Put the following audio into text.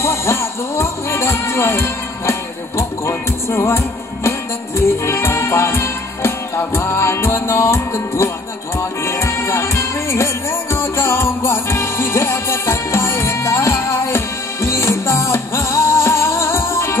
พระธาตุหลวงให้เดินช่วยให้ได้พบคนสวยเหมือนดังที่ใฝ่ฝัน ตามหานวลน้องจนทั่วนครเวียงจันทน์ไม่เห็นแม้เงาจอมวันพี่แทบจะตัดใจตายพี่ตามหา